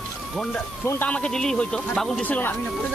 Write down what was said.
ফোনটা আমাকে দিলেই হইতো, বাবুল দিছিল না।